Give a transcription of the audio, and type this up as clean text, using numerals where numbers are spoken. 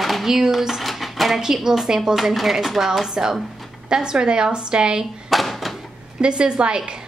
use, and I keep little samples in here as well, so that's where they all stay. This is like